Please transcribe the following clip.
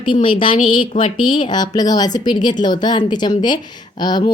मैदा आणि 1 वाटी आपलं गव्हाचं पीठ घेतलं होतं आणि त्याच्यामध्ये.